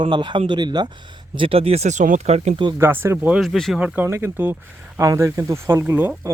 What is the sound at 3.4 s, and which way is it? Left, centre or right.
Speech, centre.